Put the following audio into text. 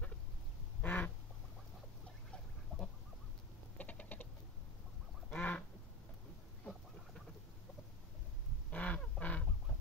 (no speech)